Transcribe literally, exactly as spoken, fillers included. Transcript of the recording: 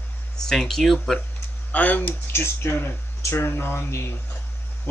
Thank you, but I'm just gonna turn on the.